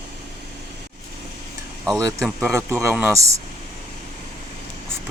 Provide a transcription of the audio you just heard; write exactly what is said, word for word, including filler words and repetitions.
Але температура у нас в